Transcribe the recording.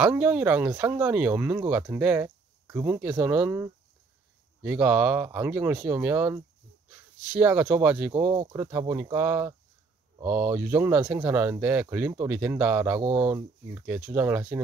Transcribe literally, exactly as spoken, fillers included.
안경이랑 상관이 없는 것 같은데, 그분께서는 얘가 안경을 씌우면 시야가 좁아지고 그렇다 보니까 어, 유정란 생산하는데 걸림돌이 된다라고 이렇게 주장을 하시는.